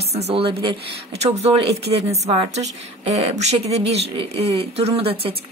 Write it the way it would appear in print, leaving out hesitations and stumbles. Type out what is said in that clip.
Olabilir. Çok zor etkileriniz vardır. Bu şekilde bir durumu da tetikler.